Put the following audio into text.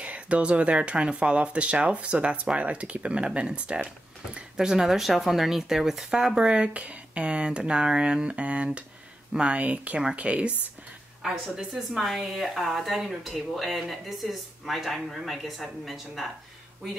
Those over there are trying to fall off the shelf, so that's why I like to keep them in a bin instead. There's another shelf underneath there with fabric and an iron and my camera case. All right, so this is my dining room table, and this is my dining room. I guess I didn't mention that. We